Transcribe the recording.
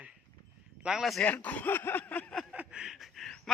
หลังละแสนกว่า